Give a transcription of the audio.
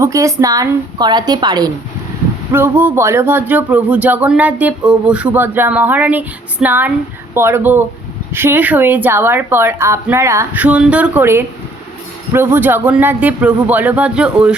প্রভুকে স্নান করাতে পারেন। প্রভু বলভদ্র, প্রভু জগন্নাথ দেব ও সুভদ্রা মহারানী স্নান পর্ব শেষ হয়ে যাওয়ার পর আপনারা সুন্দর করে প্রভু জগন্নাথ দেব, প্রভু বলভদ্র ও